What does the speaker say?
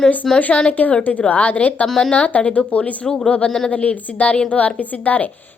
ಸ್ಮಶಾನಕ್ಕೆ ಹೊರಟಿದ್ರು. ಆದರೆ ತಮ್ಮನ್ನ ತಡೆದು ಪೊಲೀಸರು ಗೃಹ ಬಂಧನದಲ್ಲಿ ಇರಿಸಿದ್ದಾರೆ ಎಂದು ಆರೋಪಿಸಿದ್ದಾರೆ.